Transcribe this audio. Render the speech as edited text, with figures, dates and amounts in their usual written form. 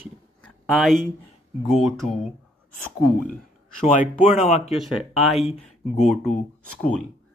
I go to school. શું આ એક પૂર્ણ વાક્ય છે? I go to school.